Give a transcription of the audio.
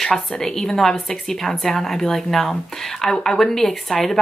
Trusted it. Even though I was 60 pounds down, I'd be like, no, I wouldn't be excited about